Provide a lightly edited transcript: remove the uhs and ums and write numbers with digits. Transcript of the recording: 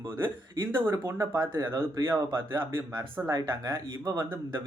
போது இந்த ஒரு பொண்ணை பார்த்து, அதாவது பிரியாவை பார்த்து அப்படியே மெர்சல் ஆயிட்டாங்க. இவ வந்து இந்த